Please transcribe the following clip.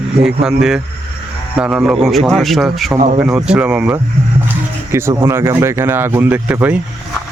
এইখান দিয়ে নানান রকম সমস্যার সম্মুখীন হচ্ছিলাম আমরা। কিছুক্ষণ আগে আমরা এখানে আগুন দেখতে পাই।